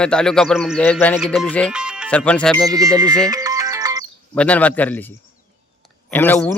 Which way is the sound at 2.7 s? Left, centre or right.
Centre.